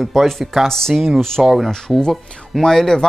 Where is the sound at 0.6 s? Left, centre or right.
Centre.